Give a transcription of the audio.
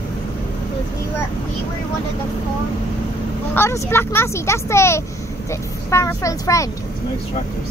Because we were one of the four. Oh, that's Black Massey. That's the Farmer Phil's friend. It's a nice tractor.